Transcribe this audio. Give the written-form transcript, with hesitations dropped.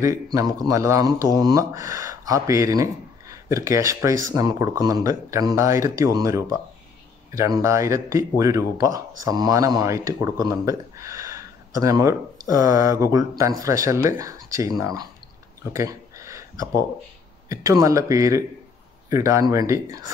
നമുക്ക് നല്ലതാണെന്ന് തോന്നുന്ന ആ പേരിന് ഒരു ക്യാഷ് പ്രൈസ് നമ്മൾ കൊടുക്കുന്നുണ്ട്. 2001 രൂപ, 2001 രൂപ സമ്മാനമായിട്ട് കൊടുക്കുന്നുണ്ട്. അത് നമ്മൾ ഗൂഗിൾ ട്രാൻസ്ലേഷനിൽ ചെയ്യുന്നതാണ്. ഓക്കെ, അപ്പോൾ ഏറ്റവും നല്ല പേര് ഇടാൻ വേണ്ടി.